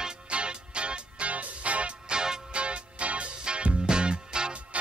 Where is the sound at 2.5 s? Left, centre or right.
Right.